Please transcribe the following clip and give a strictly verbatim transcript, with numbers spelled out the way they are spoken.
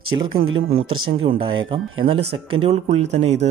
ചിലർക്കെങ്കിലും മൂത്രശങ്ക ഉണ്ടായേക്കാം. എന്നാൽ സെക്കൻഡുകൾക്കുള്ളിൽ തന്നെ ഇത്.